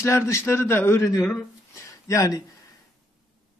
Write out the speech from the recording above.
İçler dışları da öğreniyorum. Yani.